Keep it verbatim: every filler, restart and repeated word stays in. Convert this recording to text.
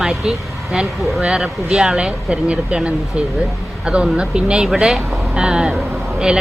മാറ്റി ഞാൻ പു- വേറെ പുതിയ ആളെ തിരഞ്ഞെടുക്കുകയാണ് ചെയ്തത്. അതൊന്ന്. പിന്നെ ഇവിടെ.